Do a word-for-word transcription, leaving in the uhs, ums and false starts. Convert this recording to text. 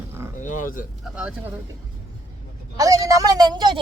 അത് കഴിഞ്ഞ് നമ്മൾ ഇന്ന് എൻജോയ്.